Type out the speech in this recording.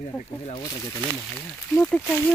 Voy a recoger la otra que tenemos allá. No te cayó.